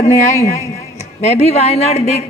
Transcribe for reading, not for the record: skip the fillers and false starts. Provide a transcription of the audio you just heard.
करने आई हूँ। मैं भी वायनाड देख।